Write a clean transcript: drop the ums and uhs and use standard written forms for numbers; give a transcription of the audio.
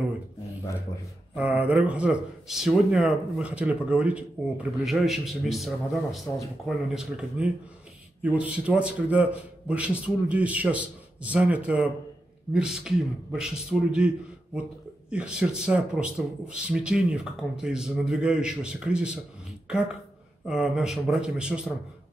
Дорогой Хазрат, сегодня мы хотели поговорить о приближающемся месяце Рамадана. Осталось буквально несколько дней. И вот в ситуации, когда большинство людей сейчас занято мирским, большинство людей, вот их сердца просто в смятении в каком-то из-за надвигающегося кризиса, как нашим братьям и сестрам